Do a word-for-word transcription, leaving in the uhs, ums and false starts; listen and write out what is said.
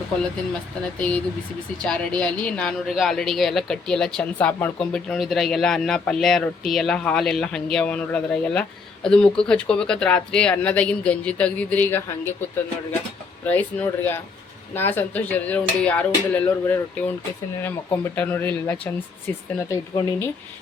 ಕೊಲ್ಲತ್ತೀನಿ ಮಸ್ತನ ತೆಗೆದು ಬಿಸಿ ಬಿಸಿ ಚಾ ರೆಡಿ ಅಲ್ಲಿ. ನಾನು ನೋಡ್ರಿ ಈಗ ಆಲ್ರೆಡಿ ಈಗ ಎಲ್ಲ ಕಟ್ಟಿ ಎಲ್ಲ ಚಂದ ಸಾಫ್ ಮಾಡ್ಕೊಂಡ್ಬಿಟ್ಟು ನೋಡಿ. ಇದ್ರಾಗೆಲ್ಲ ಅನ್ನ, ಪಲ್ಯ, ರೊಟ್ಟಿ ಎಲ್ಲ, ಹಾಲೆಲ್ಲ ಹಾಗೆ ಅವ ನೋಡ್ರಿ ಅದ್ರಾಗೆಲ್ಲ. ಅದು ಮುಖಕ್ಕೆ ಹಚ್ಕೋಬೇಕಂತ ರಾತ್ರಿ ಅನ್ನದಾಗಿನ ಗಂಜಿ ತೆಗ್ದಿದ್ರಿ, ಈಗ ಹಾಗೆ ಕೂತದ ನೋಡ್ರಿ. ಈಗ ರೈಸ್ ನೋಡ್ರಿ. ಈಗ ನಾ ಸಂತೋಷ್ ಜರ ಜರ ಉಂಡು, ಯಾರು ಉಂಡಿಲ್ಲ, ಎಲ್ಲರೂ ಬರೀ ರೊಟ್ಟಿ ಉಂಡ್ ಕೇಸಿನ ಮಕ್ಕೊಂಬಿಟ್ಟಾರ ನೋಡ್ರಿ. ಇಲ್ಲೆಲ್ಲ ಚಂದ ಶಿಸ್ತನತ ಇಟ್ಕೊಂಡಿನಿ.